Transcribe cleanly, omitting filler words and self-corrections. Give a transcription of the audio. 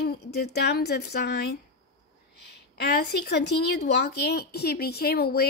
The thumbs up sign. As he continued walking, he became aware.